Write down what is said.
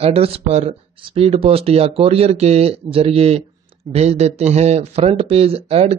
Address पर speed post या courier के जरिए भेज देते हैं। Front page add.